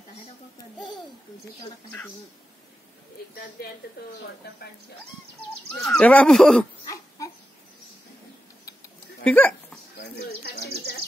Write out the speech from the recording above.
ଏ ବାବୁ। ଠିକ।